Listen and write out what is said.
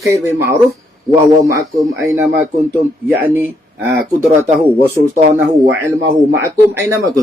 Khair bil ma'ruf wa huwa ma'akum aina ma kuntum, yakni qudratahu wa sultanahu wa ilmahu ma'akum aina ma kuntum.